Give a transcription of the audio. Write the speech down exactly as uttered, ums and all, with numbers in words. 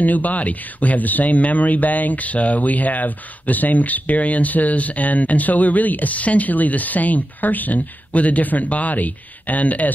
New body. We have the same memory banks, uh, we have the same experiences, and, and so we're really essentially the same person with a different body. And as